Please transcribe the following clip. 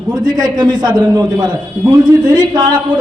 गुरुजी काही कमी साधारण नव्हते महाराज. गुरुजी जरी काळा कोट.